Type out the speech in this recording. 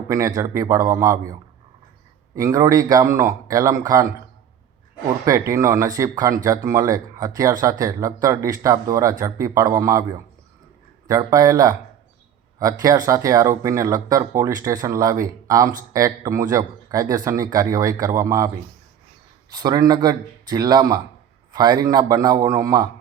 આરોપીને ઝડપી પાડવામાં આવ્યો. ઇંગરોડી ગામનો એલમ ખાન ઉર્ફે ટીનો નસીબ ખાન જત મલેક હથિયાર સાથે લખતર ડિસ્ટાફ દ્વારા ઝડપી પાડવામાં આવ્યો. ઝડપાયેલા હથિયાર સાથે આરોપીને લખતર પોલીસ સ્ટેશન લાવી આર્મ્સ એક્ટ મુજબ કાયદેસરની કાર્યવાહી કરવામાં આવી. સુરેન્દ્રનગર જિલ્લામાં ફાયરિંગના બનાવોમાં.